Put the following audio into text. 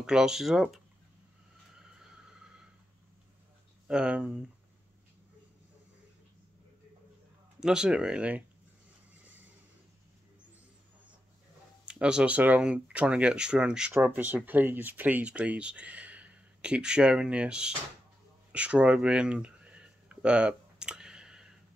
Glasses up. That's it really. As I said, I'm trying to get 300 subscribers, so please, please, please keep sharing this, subscribing.